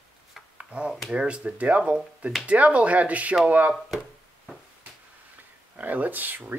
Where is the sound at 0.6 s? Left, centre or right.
Centre.